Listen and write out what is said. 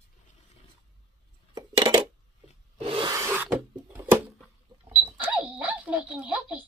I love making healthy.